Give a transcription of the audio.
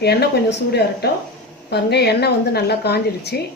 எண்ணெய் கொஞ்சம் சூடு ஏறட்டும். பாருங்கள், எண்ணெய் வந்து நல்லா காஞ்சிடுச்சு.